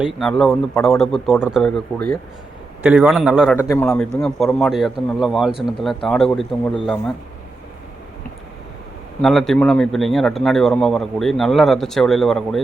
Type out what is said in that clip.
நல்லா வந்து படபடப்பு தோற்றத்தில் இருக்கக்கூடிய தெளிவான நல்ல ரட்டத்தை மலை அமைப்புங்க. புறமாடு ஏற்ற நல்ல வால் சின்னத்தில் தாடகுடி தொங்கல் இல்லாமல் நல்ல திமிழ் அமைப்பு இல்லைங்க. ரட்டநாடி உரமாக வரக்கூடிய நல்ல ரத்த செவலையில் வரக்கூடிய.